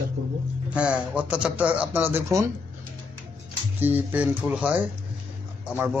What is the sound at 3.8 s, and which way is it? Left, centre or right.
A man's voice, centre.